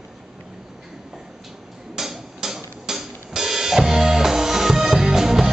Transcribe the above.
(no speech)